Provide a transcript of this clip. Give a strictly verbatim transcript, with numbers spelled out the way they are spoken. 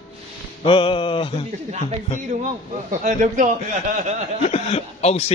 Ờ. Đi triển lãm bác sĩ đúng không? Ờ, đúng rồi. Ông.